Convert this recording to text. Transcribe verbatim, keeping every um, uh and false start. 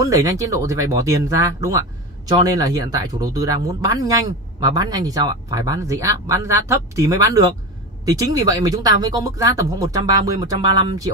Muốn đẩy nhanh tiến độ thì phải bỏ tiền ra, đúng không ạ? Cho nên là hiện tại chủ đầu tư đang muốn bán nhanh, mà bán nhanh thì sao ạ? Phải bán rẻ, bán giá thấp thì mới bán được. Thì chính vì vậy mà chúng ta mới có mức giá tầm khoảng một trăm ba mươi, một trăm ba mươi lăm triệu.